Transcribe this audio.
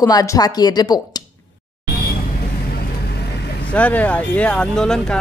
कुमार झा की report. Sir, ये आंदोलन।